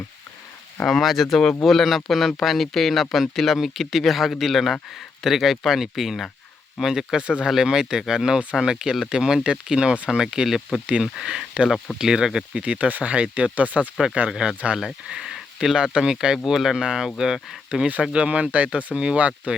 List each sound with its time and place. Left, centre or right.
0.9 s speech: centre
12.6 s speech: right
14.3 s speech: centre
17.7 s speech: centre